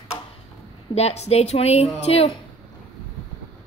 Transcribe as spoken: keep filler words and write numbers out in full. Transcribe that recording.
That's day twenty-two.